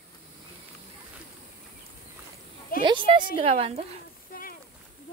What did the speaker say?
¿Ya estás grabando?